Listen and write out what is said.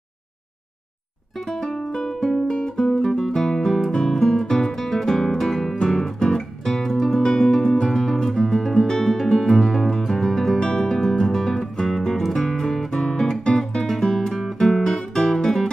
(no speech)